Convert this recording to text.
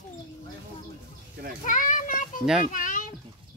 Nhá.